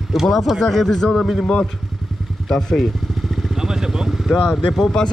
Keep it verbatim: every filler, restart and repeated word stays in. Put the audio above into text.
Eu vou lá fazer a revisão da minimoto. Tá feia. Não, mas é bom. Tá, depois passa.